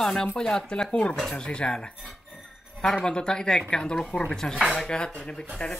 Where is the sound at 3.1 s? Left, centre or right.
Centre.